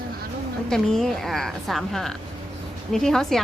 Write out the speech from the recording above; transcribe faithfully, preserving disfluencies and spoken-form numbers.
มันจะมีอ่าสามห้า นี่ที่เขาเสียง